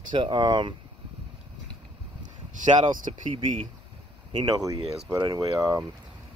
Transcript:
To shout outs to PB. He know who he is, but anyway,